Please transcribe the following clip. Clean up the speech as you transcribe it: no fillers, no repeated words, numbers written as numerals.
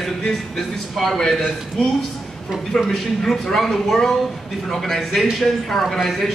There's this part where there's booths from different mission groups around the world, different organizations, parent organizations.